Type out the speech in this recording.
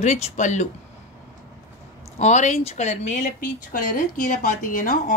Rich பல்லு, orange colour, மேலே peach colour, கீழே பார்த்தீங்கன்னா.